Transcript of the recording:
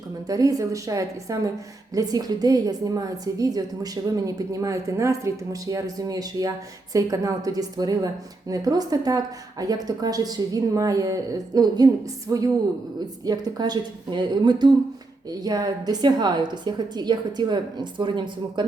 Коментарі залишають. І саме для цих людей я знімаю це відео, тому що ви мені піднімаєте настрій, тому що я розумію, що я цей канал тоді створила не просто так, а, як то кажуть, що він має, ну, він свою, як то кажуть, мету я досягаю. Тобто я хотіла створенням цього каналу.